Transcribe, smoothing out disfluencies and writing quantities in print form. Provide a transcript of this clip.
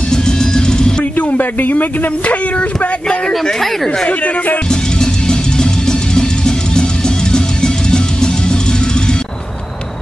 What are you doing back there? You making them taters back there? Making them taters. Cooking them.